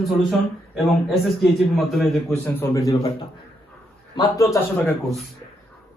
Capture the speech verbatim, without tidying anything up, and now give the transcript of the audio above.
Solution এবং এসএসটিএইচ এর মাধ্যমে যে কোয়েশ্চেন সলভের যে ব্যাপারটা, মাত্র চারশো টাকার কোর্স।